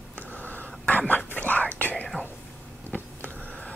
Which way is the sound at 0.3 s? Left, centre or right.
Left.